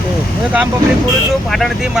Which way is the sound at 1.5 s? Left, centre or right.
Centre.